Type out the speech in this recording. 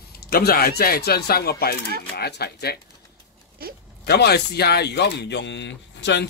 咁就係即係將三個幣連埋一齊啫。咁我哋試下，如果唔用張。